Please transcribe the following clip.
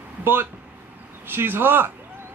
But she's hot.